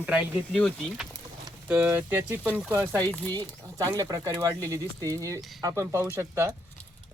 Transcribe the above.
Trial घेतली होती, तर त्याची पण साईज ही चांगल्या प्रकारे वाढलेली दिसते, हे आपण पाहू शकता.